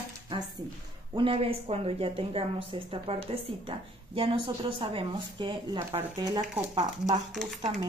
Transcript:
Así. Una vez cuando ya tengamos esta partecita, ya nosotros sabemos que la parte de la copa va justamente.